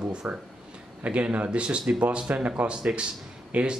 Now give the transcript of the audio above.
Subwoofer. Again, this is the Boston Acoustics.